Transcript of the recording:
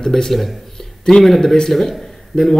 The base level, 3 men at the base level, then.